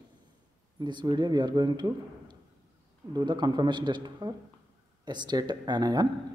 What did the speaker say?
In this video we are going to do the confirmation test for acetate anion.